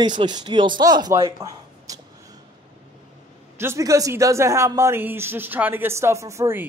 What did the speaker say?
Basically steal stuff. Like, just because he doesn't have money, he's just trying to get stuff for free.